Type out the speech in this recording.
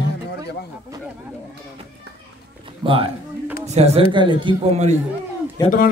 Bye. Se acerca el equipo amarillo. Ya tomaron.